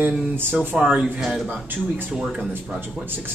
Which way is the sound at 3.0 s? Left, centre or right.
Right.